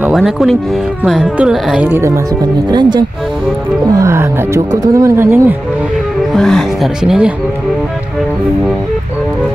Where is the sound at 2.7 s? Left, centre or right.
Right.